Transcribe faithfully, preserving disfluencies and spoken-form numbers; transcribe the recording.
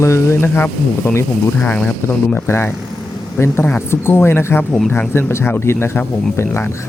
เลยนะครับโหตรงนี้ผมรู้ทางนะครับไม่ต้องดู map ก็ได้ เป็นตลาดสุโก้ยนะครับผมทางเส้นประชาอุทิศนะครับผมเป็นร้าน